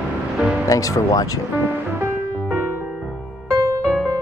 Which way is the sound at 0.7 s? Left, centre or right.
Left.